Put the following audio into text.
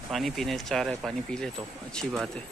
पानी पीने चाह रहा है, पानी पी ले तो अच्छी बात है।